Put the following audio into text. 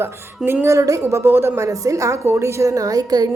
നിങ്ങളുടെ ഉപബോധ മനസ്സിൽ ആ കോടീശ്വരനായി കഴിഞ്ഞു.